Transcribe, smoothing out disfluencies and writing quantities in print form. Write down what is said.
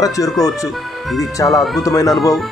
చేరుకోవచ్చు. ఇది చాలా అద్భుతమైన అనుభవం.